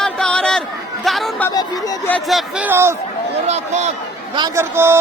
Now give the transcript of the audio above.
টাওয়ারের দারুণ ভাবে ফিরিয়ে দিয়েছে ফিরোজ গোলরক্ষক গাঙ্গের।